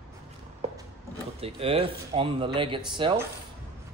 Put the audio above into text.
Put the earth on the leg itself.